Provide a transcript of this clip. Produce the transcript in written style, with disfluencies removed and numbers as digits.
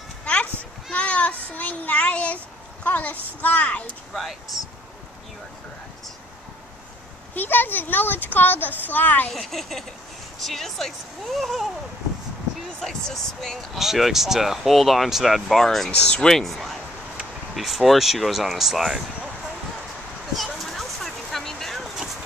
That's not a swing, that is called a slide. Right. You are correct. He doesn't know it's called a slide. She just likes, whoa! She just likes to swing on She likes to hold on to that bar and swing before she goes on the slide. Because someone else might be coming down.